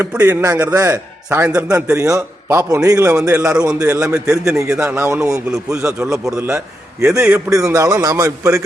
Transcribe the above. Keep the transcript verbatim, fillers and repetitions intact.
எப்படி என்னங்கிறத சாயந்தரம் தான் தெரியும். பார்ப்போம். நீங்களும் வந்து எல்லாரும் வந்து எல்லாமே தெரிஞ்ச நீங்கள் தான். நான் ஒன்றும் உங்களுக்கு புதுசாக சொல்ல போகிறதில்ல. எது எப்படி இருந்தாலும் நாம் இப்போ இருக்க.